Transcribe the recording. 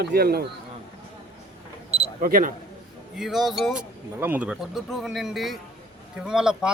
ఓకేనా? ఈరోజు ప్రొద్దుటూరు నుండి తిరుమల.